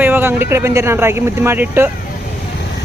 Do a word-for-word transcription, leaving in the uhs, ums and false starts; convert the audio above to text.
ಇವಾಗ ಅಂಗಡಿ ಕಡೆ ಬಂದಿರಿ ನಾನು ರಾಗಿ ಮುದ್ದೆ ಮಾಡಿಟ್ಟು.